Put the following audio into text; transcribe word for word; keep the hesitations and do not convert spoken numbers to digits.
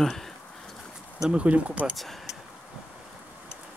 Да мы ходим купаться.